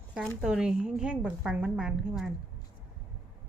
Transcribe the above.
สามตัวนี้แห้งๆ ปังๆ มันๆ คือว่า